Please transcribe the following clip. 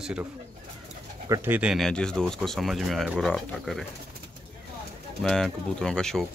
सिर्फ इकट्ठे ही देने हैं, जिस दोस्त को समझ में आए वो राब्ता करे। मैं कबूतरों का शौक।